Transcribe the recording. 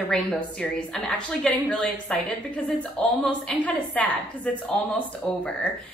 Rainbow series. I'm actually getting really excited because it's almost, and kind of sad because it's almost over.